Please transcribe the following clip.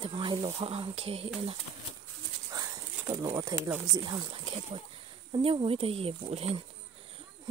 Te bang hi lo ha ang khe hi na. Ka lo thei lou ji ham la khe pon. Aneo hoi ta hi bu len.